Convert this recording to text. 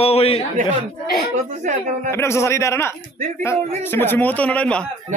Uy. Kami nagsasalida na. Simot-simuto na rin ba?